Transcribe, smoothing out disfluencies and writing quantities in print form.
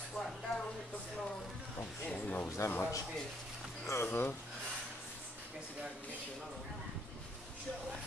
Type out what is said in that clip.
Squat down, hit the floor. Oh, I didn't know it was that much. Uh-huh. Guess you gotta go get you another one.